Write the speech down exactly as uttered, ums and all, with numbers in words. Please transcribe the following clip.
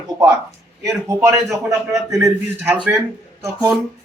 Hopper, এর হোপারে যখন আপনারা তেলের বীজ ঢালবেন তখন।